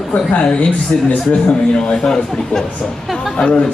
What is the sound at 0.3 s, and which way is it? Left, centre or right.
A man's voice, left.